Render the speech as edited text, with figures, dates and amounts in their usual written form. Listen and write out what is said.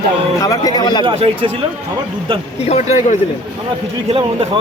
খাবার খেয়ে কেমন লাগলো? আসার ইচ্ছে ছিল, খাবার দুর্দান্ত। কি খাবার ট্রাই করেছিলেন? আমরা খিচুড়ি খেলাম, আমাদের খাওয়া।